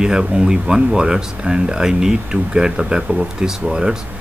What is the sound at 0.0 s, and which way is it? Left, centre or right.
Speech, centre.